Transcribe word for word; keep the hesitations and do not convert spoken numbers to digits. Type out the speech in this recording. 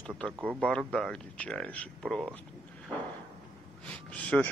Такой бардак дичайший просто. Все.